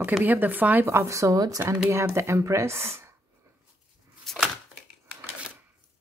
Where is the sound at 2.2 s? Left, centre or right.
Right.